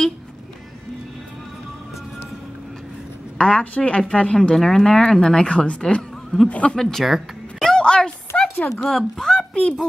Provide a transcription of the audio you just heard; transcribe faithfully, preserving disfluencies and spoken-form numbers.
I actually, I fed him dinner in there and then I closed it. I'm a jerk. You are such a good puppy boy.